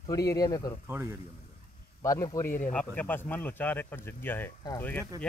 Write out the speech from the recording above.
थोड़ी एरिया में करो, थोड़ी एरिया में करो, बाद में पूरी एरिया में। आपके पास मान लो 4 एकड़ जगह है, तो एक